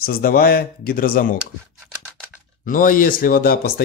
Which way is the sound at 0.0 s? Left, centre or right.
Left.